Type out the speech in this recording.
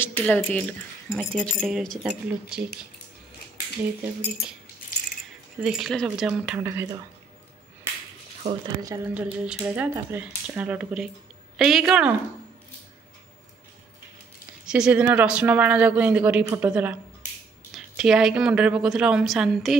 Tasty ଲାଗୁଛି କିନ୍ତୁ। ମୁଁ ଏତିକି ଛଡ଼େଇକି ରଖିଛି, ତାକୁ ଲୁଚେଇକି ଏ ଭିତରେ ପୁରେଇକି ଦେଖିଲେ ସବୁ ଯାକ ମୁଠା ମୁଠା ଖାଇଦେବ। ହଉ ତାହେଲେ ଚାଲନ୍ତୁ, ଜଲ୍ଦି ଜଲ୍ଦି ଛଡ଼େଇଦେବା, ତାପରେ ଚଣା ଲଡ଼ୁ କରିବା। ଇଏ କ'ଣ? ସେ ସେଦିନ ରସୁଣ ବାଣ ଯାକୁ ଏମିତି କରିକି ଫଟୋଉଥିଲା, ଠିଆ ହେଇକି ମୁଣ୍ଡରେ ପକାଉଥିଲା ଓମ୍ ଶାନ୍ତି।